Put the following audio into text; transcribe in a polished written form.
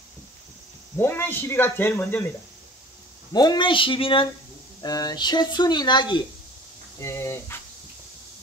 목매 시비가 제일 먼저입니다. 목매 시비는 새순이 나기.